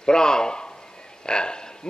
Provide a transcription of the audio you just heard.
From